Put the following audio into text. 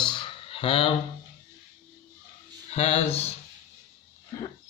Have, has.